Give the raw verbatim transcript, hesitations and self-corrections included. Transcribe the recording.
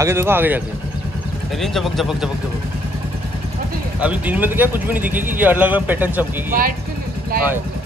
आगे देखो, आगे जाके अरे झपक झपक झपक झपक। अभी दिन में तो क्या कुछ भी नहीं दिखेगी, ये अलग अलग पैटर्न चमकेगी। हाँ।